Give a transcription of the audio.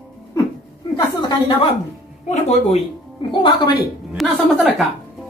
Ka san tsakani na babu wani ɓoye-ɓoye, ko ba haka bane? Na san matsalar ka.